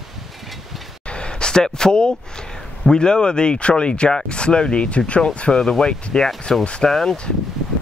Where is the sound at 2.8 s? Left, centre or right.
Left.